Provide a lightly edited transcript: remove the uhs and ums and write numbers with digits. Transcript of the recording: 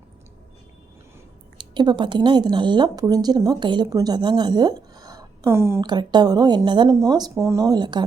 இப்போ பார்த்திங்கன்னா இது நல்லா புழிஞ்சு நம்ம கையில் புழிஞ்சாதாங்க அது கரெக்டாக வரும். என்ன தான் நம்ம ஸ்பூனோ இல்லை.